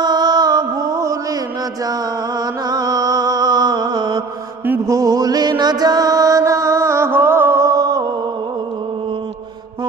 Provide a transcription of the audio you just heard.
भूल न जाना, भूल न जाना हो।